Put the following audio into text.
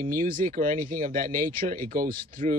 Music or anything of that nature, it goes through.